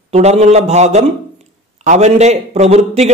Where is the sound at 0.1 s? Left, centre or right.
Right.